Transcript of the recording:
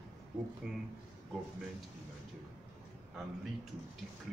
Open government in Nigeria and lead to decrease.